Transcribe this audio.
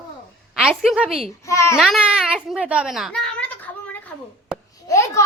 Ice cream খাবি? হ্যাঁ। না না, আইসক্রিম খাইতে হবে না। না, আমরা তো খাবো মানে খাবো। এই।